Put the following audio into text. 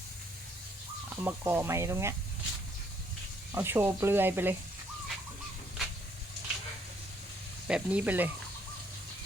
เอามาก่อใหม่ตรงเนี้ย เอาโชว์เปลือยไปเลย แบบนี้ไปเลย